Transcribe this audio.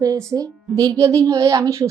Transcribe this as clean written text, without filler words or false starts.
পেয়েছি। দীর্ঘদিন হয়ে আমি সুস্থ।